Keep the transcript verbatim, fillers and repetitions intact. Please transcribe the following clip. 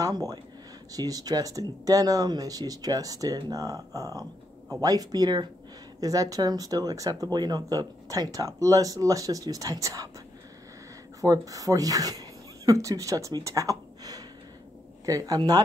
Tomboy. She's dressed in denim and she's dressed in uh, um, a wife beater. Is that term still acceptable? You know, the tank top. Let's let's just use tank top. For before you YouTube shuts me down. Okay, I'm not.